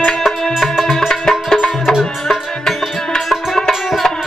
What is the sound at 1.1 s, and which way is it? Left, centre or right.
Music, left.